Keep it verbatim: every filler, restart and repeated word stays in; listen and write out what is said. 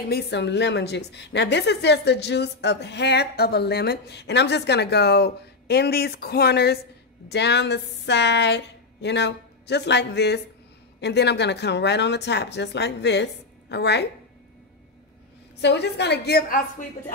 Me some lemon juice. Now this is just the juice of half of a lemon, and I'm just gonna go in these corners, down the side, you know, just like this. And then I'm gonna come right on the top, just like this, all right? So we're just gonna give our sweet potato.